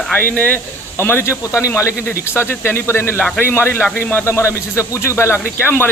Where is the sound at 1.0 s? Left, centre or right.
Left.